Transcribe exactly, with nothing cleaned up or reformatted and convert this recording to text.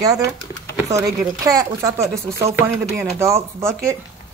Together. So they get a cat, which I thought this was so funny to be in a dog's bucket.